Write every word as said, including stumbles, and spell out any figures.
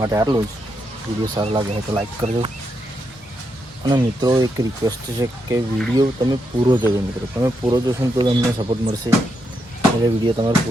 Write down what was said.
માટે આટલું જ. વિડીયો સારો લાગે હોય તો લાઈક કરજો અને મિત્રો, એક રિક્વેસ્ટ છે કે વિડીયો તમે પૂરો જોજો. મિત્રો, તમે પૂરો જોશો ને તો તમને સપોર્ટ મળશે. એટલે વિડીયો તમારે.